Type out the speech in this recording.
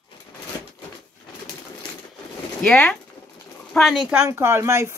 Yeah? Panic and call my